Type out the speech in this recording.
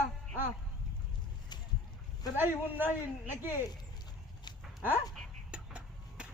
হ্যাঁ। Tadi mun nahin lagi. Hah?